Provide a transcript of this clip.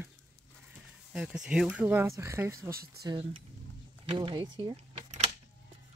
Heb ik het heel veel water gegeven. Was het heel heet hier.